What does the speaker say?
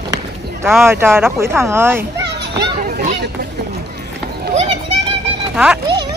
Trời trời đất quỷ thần ơi. Đó.